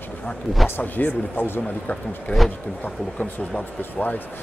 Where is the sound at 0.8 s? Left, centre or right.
Left.